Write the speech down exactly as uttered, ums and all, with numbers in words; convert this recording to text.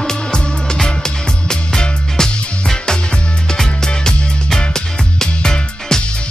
(no speech)